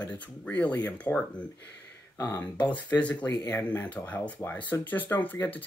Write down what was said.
But it's really important, both physically and mental health wise. So just don't forget to